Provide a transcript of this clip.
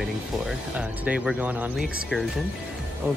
Waiting for. Today we're going on the excursion.